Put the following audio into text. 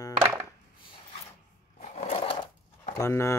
Con.